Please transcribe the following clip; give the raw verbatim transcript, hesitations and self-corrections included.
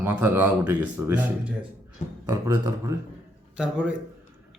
মাথার রাগ উঠে গেছে বেশি। উঠে গেছে। তারপরে তারপরে তারপরে।